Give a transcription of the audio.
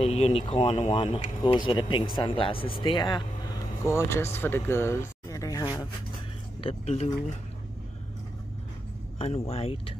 The unicorn one goes with the pink sunglasses. They are gorgeous for the girls. Here they have the blue and white.